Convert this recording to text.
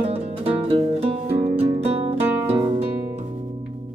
(no speech)